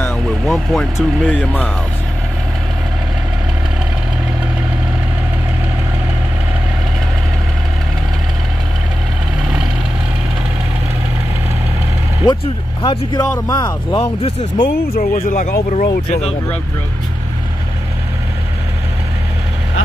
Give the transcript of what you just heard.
With 1.2 million miles. How'd you get all the miles? Long distance moves, or was it like an over the road truck? It's over the road truck. I